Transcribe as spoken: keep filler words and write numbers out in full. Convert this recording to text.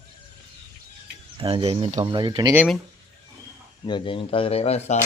હા, જયમીન તો હમણાં જ ઉઠે નહીં જયમીન? જો જયમીન તો આજ રવિવાર.